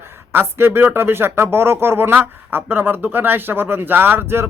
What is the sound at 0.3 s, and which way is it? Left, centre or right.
Speech, right.